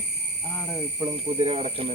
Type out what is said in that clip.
ആടെ ഇപ്പോഴും കുതിര കിടക്കുന്നത്.